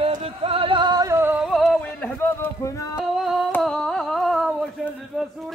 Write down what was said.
يا والحباب كنا. واش.